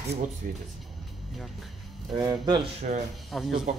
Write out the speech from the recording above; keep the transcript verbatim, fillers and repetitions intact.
И вот светится. Ярко. Э, дальше. А внизу?